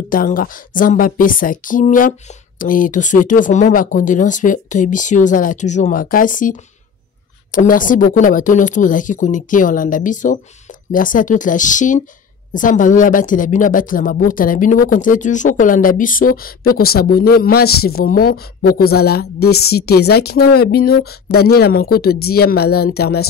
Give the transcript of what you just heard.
Tanga Nzambe apesa kimia. E tosouhaite vraiment bacondoléance mpe toyebisi yo ozala toujours makasi. Merci beaucoup na bato nyonso ozalaki connecté olanda biso. Merci à toute la Chine. Nzambe aloyo abatela bino, abatela mabota na bino. Bokontinue toujours kolanda biso mpe kos'abonner massivement, bokozala déçus te. Ezalaki ngai ya bino Daniel Mankoto, DM Mala International.